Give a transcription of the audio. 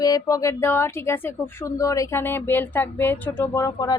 Pocket দেওয়া, ঠিক আছে, খুব সুন্দর। এখানে বেল্ট থাকবে ছোট বড় করার।